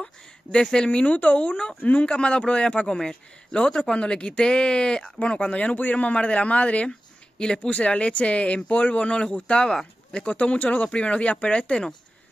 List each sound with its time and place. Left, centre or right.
0.0 s speech: left
0.8 s a man's voice: left
5.8 s a man's voice: left